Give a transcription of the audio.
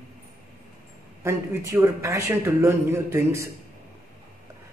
And with your passion to learn new things,